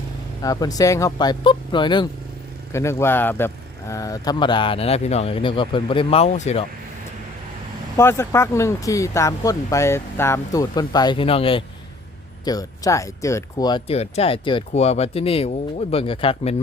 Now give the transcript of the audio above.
เพิ่นแซงเฮาไปปุ๊บหน่อยหนึ่ง ก็นึกว่าแบบธรรมดานะพี่น้อง ก็นึกว่าเพิ่นบ่ได้เมาสิดอก พอสักพักหนึ่งขี่ตามก้นไปตามตูดเพิ่นไปพี่น้องเอ้ย เจิดซ้ายเจิดขวา เจิดซ้ายเจิดขวา บัดทีนี้ โอ้ย เบิ่งคักๆ แม่น